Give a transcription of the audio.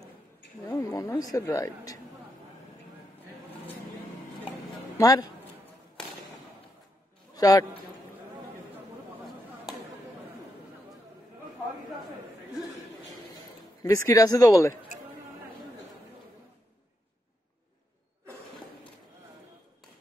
মনে হচ্ছে রাইট। মার শট। বিস্কিট আছে তো বলে।